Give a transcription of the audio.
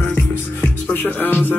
Breakfast, special L's.